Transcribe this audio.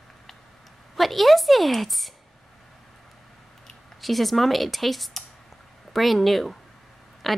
What is it? She says, Mama, it tastes brand new. I